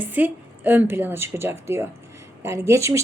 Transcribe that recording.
Ön plana çıkacak diyor. Yani geçmiş.